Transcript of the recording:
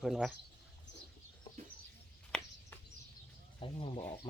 พิ่นว่า ไผยังบ่ออกม